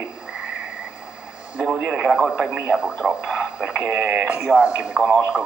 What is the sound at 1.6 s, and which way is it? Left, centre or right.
Radio, centre.